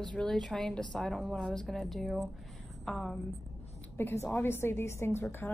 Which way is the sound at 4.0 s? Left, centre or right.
Left.